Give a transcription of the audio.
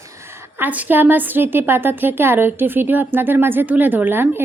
আজকে আমার স্মৃতি পাতা থেকে আরও একটি ভিডিও আপনাদের মাঝে তুলে ধরলাম।